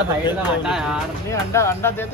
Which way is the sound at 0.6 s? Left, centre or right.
Centre.